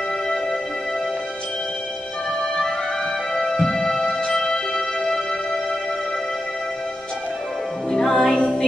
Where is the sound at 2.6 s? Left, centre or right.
Centre.